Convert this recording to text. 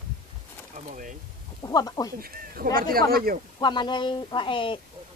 Vamos a ver. Juan Martín Arroyo. Juan Manuel.